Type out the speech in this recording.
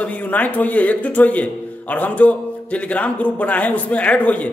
सभी यूनाइट होइए, एकजुट होइए, और हम जो टेलीग्राम ग्रुप बनाए हैं उसमें ऐड होइए।